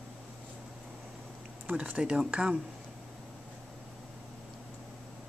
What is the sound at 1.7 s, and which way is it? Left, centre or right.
Speech, right.